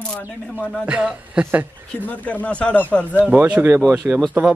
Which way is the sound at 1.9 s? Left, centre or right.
Centre.